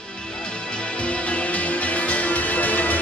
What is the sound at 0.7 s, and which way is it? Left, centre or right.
Music, left.